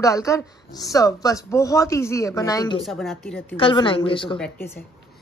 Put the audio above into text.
डालकर सर्व। बस बहुत इजी है, बनाएंगे। डोसा बनाती रहती हूँ, कल बनाएंगे इसको। प्रैक्टिस है।